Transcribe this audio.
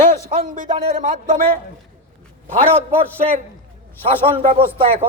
সংবিধানের মাধ্যমে ভারতবর্ষের শাসন ব্যবস্থা এখন।